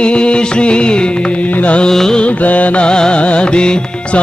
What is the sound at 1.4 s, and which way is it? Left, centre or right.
Music, left.